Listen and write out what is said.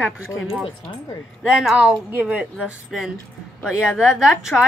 Cap just came off. Hungry. Then I'll give it the spin. But yeah, that